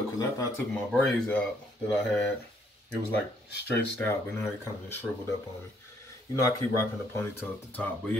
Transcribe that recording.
Because after I took my braids out that I had, it was like stretched out, but now it kind of shriveled up on me. You know, I keep rocking the ponytail at the top, but yeah.